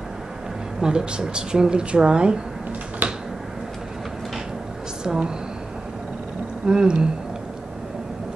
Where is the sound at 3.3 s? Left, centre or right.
Centre.